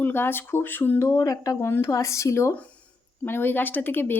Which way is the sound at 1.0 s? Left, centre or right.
Left.